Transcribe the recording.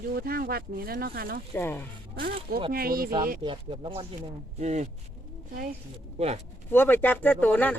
อยู่ทางวัดนี่แล้วเนาะค่ะเนาะ จ้า อ้ากบไงอีหลี 038เกือบรางวัลที่หนึ่ง อืม ใช่ พูดน่ะ ผัวไปจับเจ้าตัวนั่น